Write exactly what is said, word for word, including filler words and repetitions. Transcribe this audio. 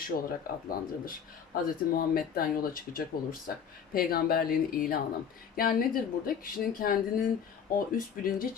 Olarak adlandırılır. Hazreti Muhammed'den yola çıkacak olursak peygamberliğin ilanı. Yani nedir burada? Kişinin kendinin o üst bilince.